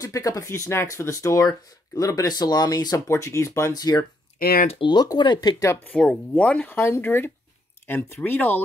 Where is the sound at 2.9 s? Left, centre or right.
Left.